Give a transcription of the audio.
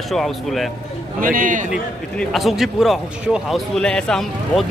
Show Housefull है, मतलब कि इतनी अशोक जी पूरा शो हाउसफुल है, ऐसा हम बहुत।